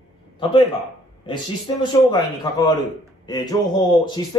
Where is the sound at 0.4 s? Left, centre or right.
Centre.